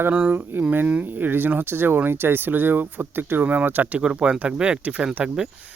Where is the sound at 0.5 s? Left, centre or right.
Right.